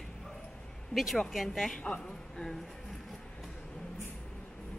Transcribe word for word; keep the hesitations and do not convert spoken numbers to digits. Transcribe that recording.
Beach walk yan, te? Oo. Ah.